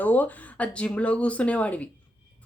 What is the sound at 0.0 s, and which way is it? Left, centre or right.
A woman's voice, left.